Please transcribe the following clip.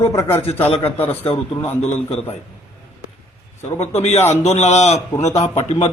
प्रकारचे चालक आता रस्त्यावर उतरून आंदोलन करत आहेत. सर्वप्रथम मी या आंदोलनाला पूर्णतः पाठिंबा.